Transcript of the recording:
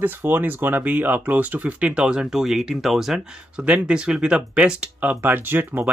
This phone is gonna be close to 15,000 to 18,000. So then this will be the best budget mobile.